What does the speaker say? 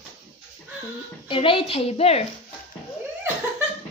I rei thei ber.